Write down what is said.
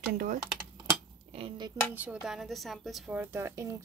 And all. And let me show the another samples for the